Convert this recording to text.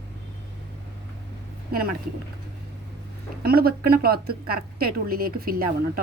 ഇങ്ങനെ മടക്കി കൊടുക്കുക. നമ്മൾ വെക്കണ ക്ലോത്ത് കറക്റ്റായിട്ട് ഉള്ളിലേക്ക് ഫില്ലാവണം കേട്ടോ.